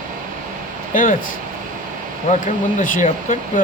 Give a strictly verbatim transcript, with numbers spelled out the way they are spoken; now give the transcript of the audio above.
Evet. Bakın bunu da şey yaptık.